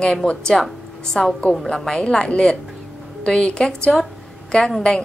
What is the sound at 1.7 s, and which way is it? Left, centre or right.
A woman's voice, centre.